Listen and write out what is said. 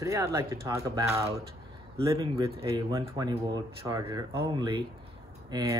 Today I'd like to talk about living with a 120 volt charger only. And